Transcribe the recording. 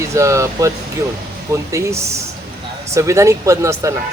पद घेऊन कोणतेही संविधानिक पद नसताना.